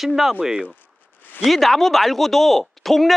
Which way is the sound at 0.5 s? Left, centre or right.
Centre.